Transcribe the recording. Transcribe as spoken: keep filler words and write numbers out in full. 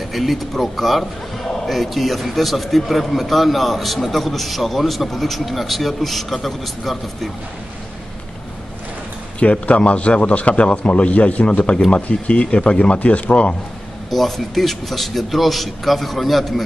Elite Pro Card ε, και οι αθλητές αυτοί πρέπει μετά να συμμετέχοντας στους αγώνες να αποδείξουν την αξία τους κατέχοντας την κάρτα αυτή. Και έπειτα, μαζεύοντας κάποια βαθμολογία, γίνονται επαγγελματίες Pro. Ο αθλητής που θα συγκεντρώσει κάθε χρονιά τη